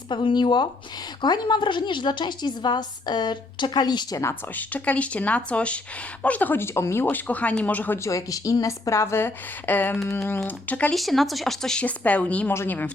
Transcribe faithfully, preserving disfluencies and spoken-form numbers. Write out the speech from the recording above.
Spełniło. Kochani, mam wrażenie, że dla części z Was e, czekaliście na coś. Czekaliście na coś. Może to chodzić o miłość, kochani, może chodzić o jakieś inne sprawy. Em, czekaliście na coś, aż coś się spełni. Może, nie wiem,